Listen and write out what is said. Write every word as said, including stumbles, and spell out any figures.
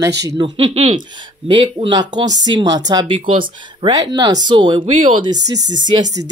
Na she know. Make una come see matter, because right now so we all dey see since yesterday.